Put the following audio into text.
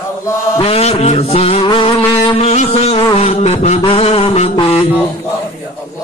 Jari sangu leman sawah kepada mati.